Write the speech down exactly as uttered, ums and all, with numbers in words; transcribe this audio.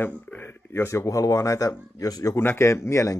Jos joku haluaa näitä, jos joku näkee mielen.